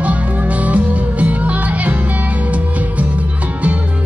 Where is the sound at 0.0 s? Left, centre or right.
Right.